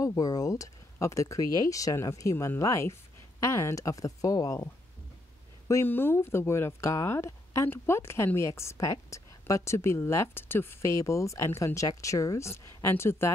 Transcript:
World, of the creation of human life, and of the fall. Remove the Word of God, and what can we expect but to be left to fables and conjectures, and to that